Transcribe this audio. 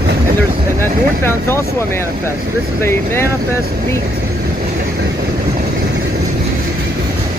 And that northbound is also a manifest. This is a manifest meet.